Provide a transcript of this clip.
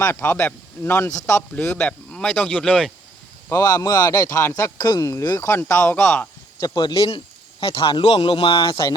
ารถเผาแบบ non stop หรือแบบไม่ต้องหยุดเลย เพราะว่าเมื่อได้ถ่านสักครึ่งหรือค่อนเตาก็จะเปิดลิ้นให้ถ่านร่วงลงมาใส่